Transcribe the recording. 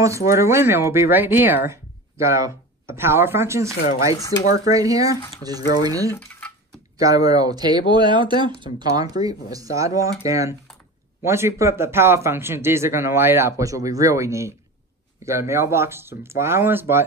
Where the windmill will be right here. Got a power function so the lights to work right here, which is really neat. Got a little table out there, some concrete for a sidewalk, and once we put up the power function, these are going to light up, which will be really neat. You got a mailbox, some flowers, but